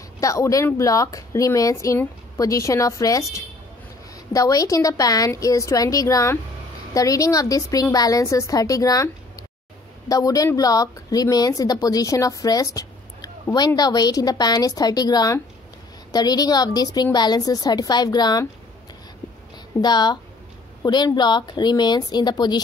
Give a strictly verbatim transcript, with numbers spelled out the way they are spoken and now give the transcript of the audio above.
The wooden block remains in position of rest. The weight in the pan is twenty gram. The reading of the spring balance is thirty gram. The wooden block remains in the position of rest. When the weight in the pan is thirty gram, the reading of the spring balance is thirty-five gram. The wooden block remains in the position.